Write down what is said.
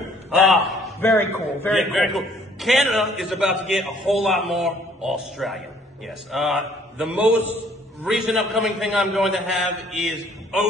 Very cool, very cool. Very cool. Canada is about to get a whole lot more Australian. Yes. The most recent upcoming thing I'm going to have is